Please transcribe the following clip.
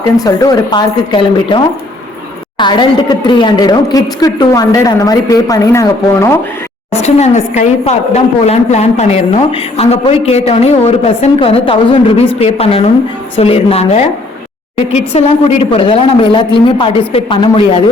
சொல்லிட்டு ஒரு பார்க்கு கிளம்பிட்டோம். அடல்ட்டுக்கு 300-உம் கிட்ஸ்க்கு 200 அந்த மாதிரி பே பண்ணி நாங்கள் போனோம். ஃபஸ்ட்டு நாங்கள் ஸ்கை பார்க் தான் போகலான்னு பிளான் பண்ணியிருந்தோம். அங்கே போய் கேட்டோன்னே ஒரு பர்சனுக்கு வந்து 1000 ருபீஸ் பே பண்ணணும்னு சொல்லியிருந்தாங்க. கிட்ஸ் எல்லாம் கூட்டிகிட்டு போகிறதெல்லாம் நம்ம எல்லாத்துலேயுமே பார்ட்டிசிபேட் பண்ண முடியாது.